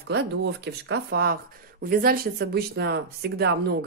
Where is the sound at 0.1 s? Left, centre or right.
Right.